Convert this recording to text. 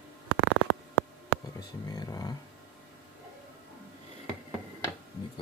Variasi merah. Ini.